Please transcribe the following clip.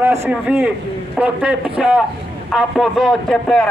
Ξανασυμβεί ποτέ πια από εδώ και πέρα.